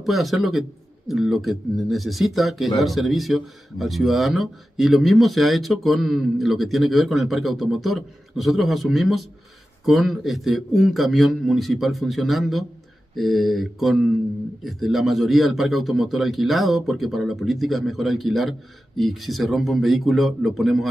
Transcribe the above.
Puede hacer lo que necesita, que es dar servicio al ciudadano, y lo mismo se ha hecho con lo que tiene que ver con el parque automotor. Nosotros asumimos con un camión municipal funcionando, con la mayoría del parque automotor alquilado, porque para la política es mejor alquilar y si se rompe un vehículo lo ponemos.